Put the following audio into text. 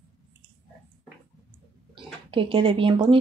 Que quede bien bonito.